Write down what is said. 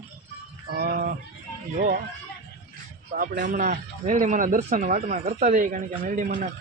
જો તો આપણે હમણાં મેલડીમાના દર્શન વાટમાં કરતા જઈએ, કારણ કે મેલડીમાના.